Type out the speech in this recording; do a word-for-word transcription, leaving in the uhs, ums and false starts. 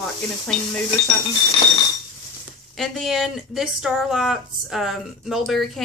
Like in a clean mood or something. And then this Starlight's um, Mulberry